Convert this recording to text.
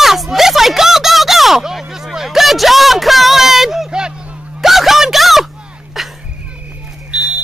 This way, go, go, go! Good job, Cohen! Go, Cohen, go!